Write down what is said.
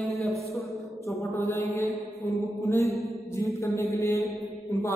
जब चौपट हो जाएंगे, उनको पुनः जीवित करने के लिए उनको।